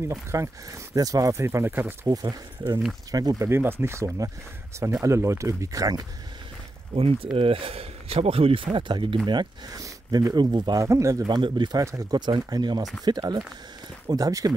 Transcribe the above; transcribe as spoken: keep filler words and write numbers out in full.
Noch krank. Das war auf jeden Fall eine Katastrophe. Ähm, ich meine, gut, bei wem war es nicht so, ne? Es waren ja alle Leute irgendwie krank. Und äh, ich habe auch über die Feiertage gemerkt, wenn wir irgendwo waren, ne, wir waren wir über die Feiertage Gott sei Dank einigermaßen fit alle. Und da habe ich gemerkt,